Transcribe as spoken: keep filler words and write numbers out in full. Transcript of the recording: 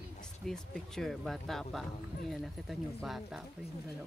Is this picture, bata pa. Ayan, nakita nyo, bata pa yung dalawa.